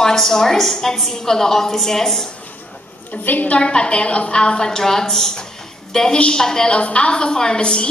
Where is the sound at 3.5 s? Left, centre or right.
Left.